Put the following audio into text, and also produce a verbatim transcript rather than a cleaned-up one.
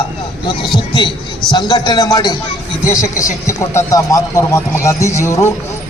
ಇವತ್ತು ಸುತ್ತಿ ಸಂಘಟನೆ ಮಾಡಿ ಈ ದೇಶಕ್ಕೆ ಶಕ್ತಿ ಕೊಟ್ಟಂಥ ಮಹಾತ್ಮರು ಮಹಾತ್ಮ ಗಾಂಧೀಜಿಯವರು.